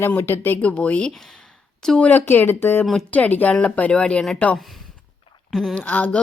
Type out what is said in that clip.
മുറ്റത്തേക്ക് പോയി ചൂലൊക്കെ എടുത്ത് മുറ്റടിക്കാനുള്ള പരിപാടിയാണ് കേട്ടോ.